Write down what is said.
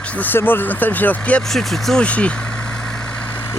Czy to się może tam się rozpieprzy, czy coś i.